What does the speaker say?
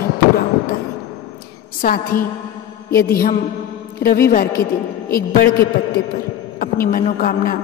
पूरा होता है। साथ ही यदि हम रविवार के दिन एक बड़ के पत्ते पर अपनी मनोकामना।